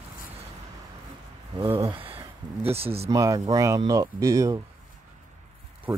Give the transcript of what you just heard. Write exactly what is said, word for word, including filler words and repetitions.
Uh, this is my ground up build.